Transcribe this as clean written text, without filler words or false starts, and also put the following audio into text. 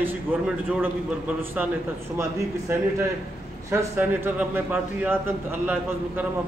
ایشی گورنمنٹ جوڑ بی بلوچستان ءِ تہ۔ شما دی کہ سینیٹ ءِ شش سینیٹر ہمے پارٹی آتنت، اللہ ءِ فضل و کرم۔